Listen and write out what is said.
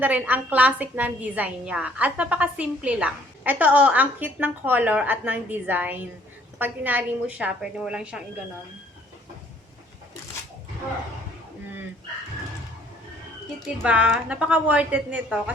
Na rin ang classic ng design niya. At napakasimple lang. Ito oh, ang cute ng color at ng design. Pag tinali mo siya, pwede mo lang siyang iganon. Cute, diba? Napaka worth it nito.